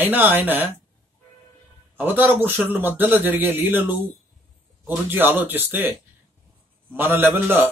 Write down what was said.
అయినా ఆయన అవతార పురుషుల మధ్యలో జరిగే లీలలు గురించి ఆలోచిస్తే మన లెవెల్లో.